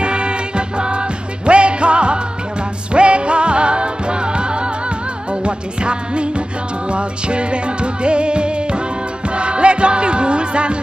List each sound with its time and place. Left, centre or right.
0.0 s music: right